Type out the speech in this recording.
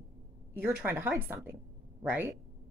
You're trying to hide something, right?